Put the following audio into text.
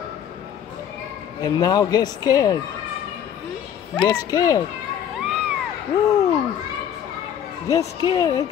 And now get scared. Get scared. Woo! Get scared.